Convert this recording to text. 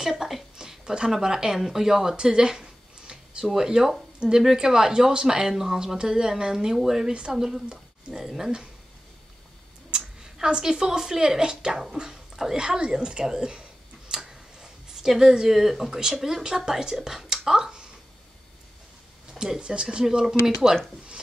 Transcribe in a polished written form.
Klappar. För att han har bara en och jag har 10. Så ja, det brukar vara jag som har en och han som har 10. Men i år är det visst annorlunda. Nej, men han ska ju få fler i veckan. Eller i helgen ska vi ju åka och köpa julklappar typ. Ja. Nej, jag ska sluta hålla på mitt hår.